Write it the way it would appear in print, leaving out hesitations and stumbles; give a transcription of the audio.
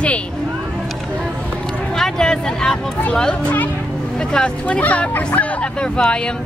Why does an apple float? Because 25% of their volume